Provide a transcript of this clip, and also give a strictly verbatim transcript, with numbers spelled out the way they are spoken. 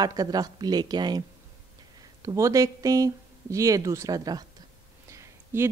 का दरख्त भी लेके आए, तो वो देखते हैं। ये दूसरा दरख्त, ये।